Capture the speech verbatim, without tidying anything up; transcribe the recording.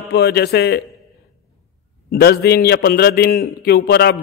जैसे दस दिन या पंद्रह दिन के ऊपर आप।